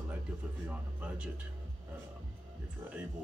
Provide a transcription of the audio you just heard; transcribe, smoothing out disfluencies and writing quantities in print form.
Selective if you're on a budget, if you're able.